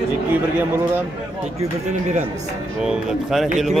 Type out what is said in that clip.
201 ga ham bo'laveradimi? 201 dan beramiz. Bo'ldi. Qani telefon.